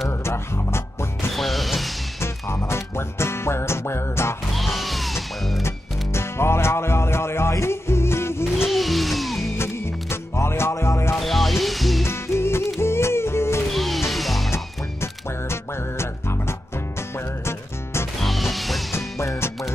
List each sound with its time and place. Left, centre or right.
0.2 s music: left
1.3 s music: centre
2.1 s music: left
4.6 s music: centre
6.1 s music: left
8.5 s music: centre
9.6 s music: left
11.1 s music: centre
12.0 s music: left
13.7 s music: centre
15.5 s music: left
18.2 s music: centre
18.9 s music: left